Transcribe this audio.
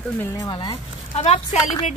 मिलने वाला है। अब आप सेलिब्रिटी।